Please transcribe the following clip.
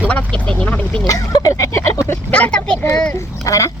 หรือว่าเราเก็บเศษนี้มาทำเป็นริบบิ้นเนี่ย ต้องจะปิดเลย อะไรนะ